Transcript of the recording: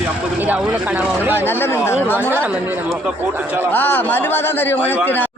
இது அவ்வளோ கனவா. நல்ல மீன். 100 ரூபா தான் நம்ம மீன் நம்ம. மலுவா தான் தெரியும் உனக்கு.